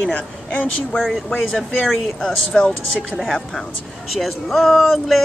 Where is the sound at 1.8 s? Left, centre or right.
Centre.